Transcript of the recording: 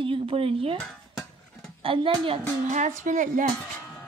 You can put it in here, and then you have to hand spin it left.